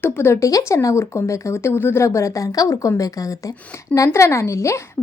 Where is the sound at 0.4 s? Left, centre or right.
Left.